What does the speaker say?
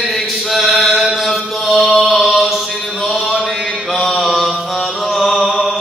Ήρυξεν αυτό συνδόνη καθαρό.